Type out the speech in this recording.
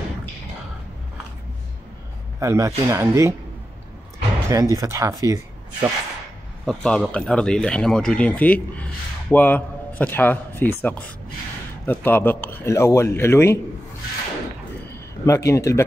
الماكينة عندي، في عندي فتحة في سقف الطابق الأرضي اللي إحنا موجودين فيه، وفتحة في سقف الطابق الأول العلوي. ماكينة.